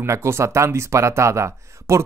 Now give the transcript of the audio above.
Una cosa tan disparatada. ¿Por